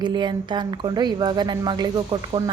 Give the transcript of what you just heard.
ಅಂತ ಅಂದ್ಕೊಂಡು ಇವಾಗ ನನ್ನ ಮಗಳಿಗೂ ಕೊಟ್ಕೊಂಡು.